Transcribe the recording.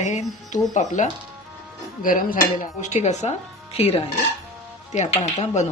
हे तूप आपलं गरम झालेला पौष्टिक असा खीर आहे, ते आपण आता बनवू.